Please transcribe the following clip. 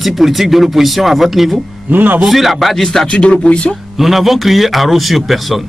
Politique de l'opposition à votre niveau? Sur la base du statut de l'opposition? Nous n'avons crié haro sur personne.